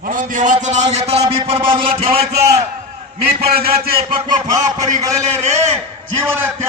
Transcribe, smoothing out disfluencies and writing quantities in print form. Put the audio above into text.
म्हणून देवाचं नाव घेताना मी पण बाजूला ठेवायचं. मी पण ज्याचे पक्व फळा परी गळले रे जीवन.